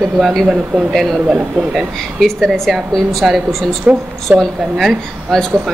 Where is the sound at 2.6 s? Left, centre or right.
Centre.